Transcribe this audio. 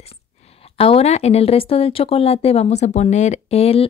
Ahora en el resto del chocolate vamos a poner el